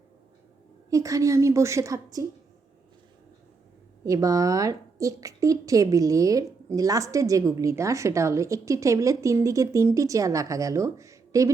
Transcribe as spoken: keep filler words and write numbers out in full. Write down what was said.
এখানে আমি বসে থাকছি। এবার একটি টেবিলের লাস্টের যে গুগলিটা, সেটা হলো একটি টেবিলের তিন দিকে তিনটি চেয়ার রাখা গেল। টেবিল।